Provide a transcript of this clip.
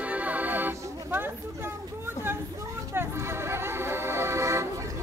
Pasukam gudas, dudas.